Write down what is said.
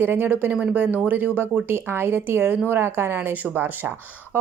തിരഞ്ഞെടുപ്പിന് മുൻപ് 100 രൂപ കൂട്ടി 1700 ആക്കാനാണ് ശുപാർശ.